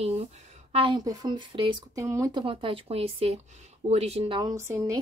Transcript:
Ai, um perfume fresco, tenho muita vontade de conhecer o original, não sei nem